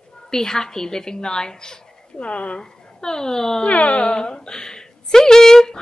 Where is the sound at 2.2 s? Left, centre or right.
Left.